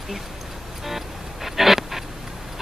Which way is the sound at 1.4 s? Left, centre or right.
Centre.